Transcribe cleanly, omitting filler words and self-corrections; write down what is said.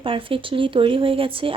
Perfectly তৈরি হয়ে গেছে।